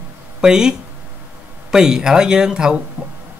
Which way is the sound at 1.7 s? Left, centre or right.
Centre.